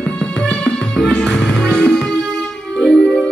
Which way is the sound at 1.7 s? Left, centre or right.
Centre.